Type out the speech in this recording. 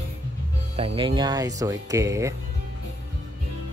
แต่งง่ายๆ สวยเก๋